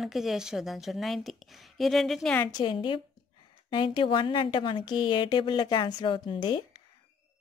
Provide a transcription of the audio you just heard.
మనకి చేసి చూద్దాం చూడండి. 90 ఈ రెండింటిని యాడ్ చేయండి. 91 అంటే మనకి ఏ టేబుల్లో క్యాన్సిల్ అవుతుంది?